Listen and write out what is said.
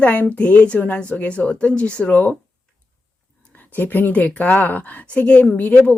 대전환 속에서 어떤 질서로 재편이 될까? 세계 미래보고.